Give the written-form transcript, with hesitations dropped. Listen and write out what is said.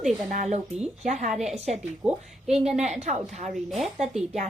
တေသနလုပ်ပြီးရထားတဲ့အချက်တွေကိုကိန်းဂဏန်းအထောက်အထားတွေနဲ့သက်သေပြ။